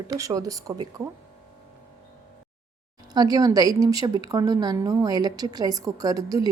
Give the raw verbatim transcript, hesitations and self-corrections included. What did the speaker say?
ಶೋಧಿಸ್ಕೋಬೇಕು. ಹಾಗೆ ಒಂದು ಐದು ನಿಮಿಷ ಬಿಟ್ಕೊಂಡು ನಾನು ಎಲೆಕ್ಟ್ರಿಕ್ ರೈಸ್ ಕುಕ್ಕರ್ದು.